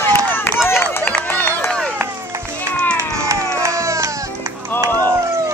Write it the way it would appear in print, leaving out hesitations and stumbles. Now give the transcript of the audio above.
Oh.